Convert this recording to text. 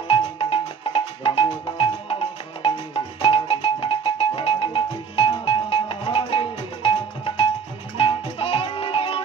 Ram Ram Hare Hare. Hare Krishna Hare.